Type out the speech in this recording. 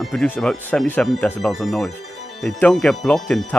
and produce about 77 decibels of noise. They don't get blocked in